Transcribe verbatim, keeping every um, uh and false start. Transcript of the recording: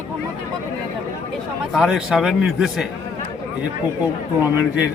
উন্নতির পথে নিয়ে যাবে। এই সমাজ। তারেক সাহেবের নির্দেশে এই যে খোখো টুর্নামেন্ট যে।